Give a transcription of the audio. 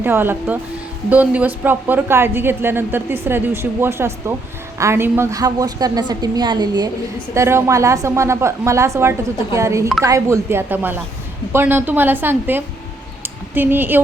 ठेवावं लागतं. 2 दिवस प्रॉपर काळजी घेतल्यानंतर तिसऱ्या दिवशी वॉश असतो आणि मग हा वॉश करण्यासाठी मी आलेली आहे. तर मला असं वाटत होतं की अरे, ही काय बोलते आता मला, पण तुम्हाला सांगते, तिने.